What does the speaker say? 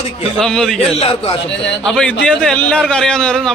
സമ്മതിക്കുക. എല്ലാവർക്കും ആശംസ. അപ്പൊ ഇദ്ദേഹത്തെ എല്ലാവർക്കും അറിയാവുന്ന.